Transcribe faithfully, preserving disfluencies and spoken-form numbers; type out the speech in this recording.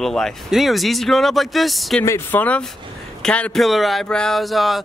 Life. You think it was easy growing up like this? Getting made fun of? Caterpillar eyebrows, uh,